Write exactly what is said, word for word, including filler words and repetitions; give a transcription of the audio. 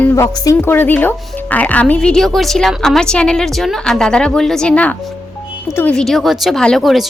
Unboxing করে দিল। আর আমি ভিডিও করছিলাম আমার চ্যানেলের জন্য, আর দাদারা বললো যে না, তুমি ভিডিও করছো, ভালো করেছো।